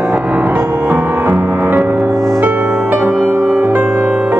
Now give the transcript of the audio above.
(no speech)